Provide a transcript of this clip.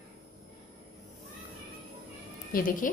ये देखिए।